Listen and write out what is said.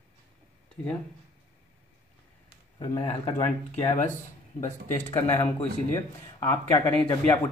ठीक है। मैंने हल्का ज्वाइंट किया है, बस टेस्ट करना है हमको, इसीलिए आप क्या करेंगे, जब भी आपको।